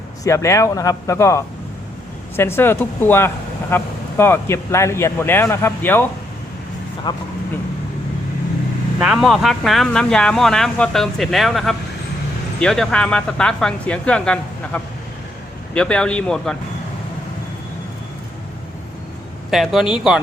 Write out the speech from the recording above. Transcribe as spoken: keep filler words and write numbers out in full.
เสียบแล้วนะครับ แล้วก็ เซ็นเซอร์ทุกตัวนะครับ ก็เก็บรายละเอียดหมดแล้วนะครับ เดี๋ยว นะครับนี่ น้ำหม้อพักน้ำน้ำยาหม้อน้ำก็เติมเสร็จแล้วนะครับ เดี๋ยวจะพามาสตาร์ทฟังเสียงเครื่องกันนะครับ เดี๋ยวไปเอารีโมทก่อน แต่ตัวนี้ก่อน